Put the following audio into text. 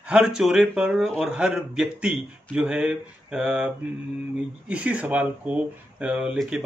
हर चौरे पर और हर व्यक्ति जो है इसी सवाल को लेके।